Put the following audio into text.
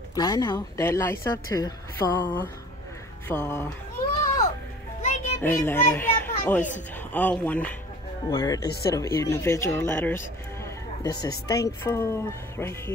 I know, that lights up too. Fall, fall. And letter. Oh, it's all one word instead of individual letters. This is thankful right here.